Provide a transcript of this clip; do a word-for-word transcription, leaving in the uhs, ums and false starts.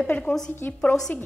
Pra ele conseguir prosseguir.